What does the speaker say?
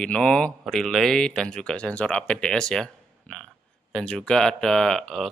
Arduino, relay, dan juga sensor APDS ya. Nah, dan juga ada